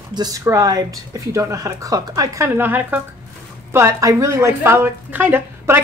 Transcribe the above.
described if you don't know how to cook. I kind of know how to cook, but I really like following, kind of, but I